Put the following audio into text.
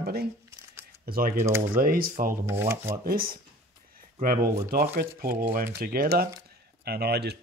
As I get all of these, fold them all up like this, grab all the dockets, pull all them together, and I just